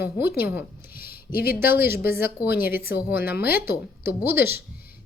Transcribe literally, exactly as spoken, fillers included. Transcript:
Могутнього і віддалиш беззаконня від свого намету, то будеш